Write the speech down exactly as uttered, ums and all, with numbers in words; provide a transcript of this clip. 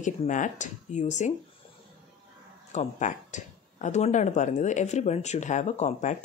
It matte using compact. അതുകൊണ്ടാണ് പറഞ്ഞത് everyone should have a compact.